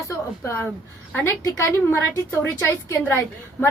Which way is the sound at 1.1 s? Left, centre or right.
Left.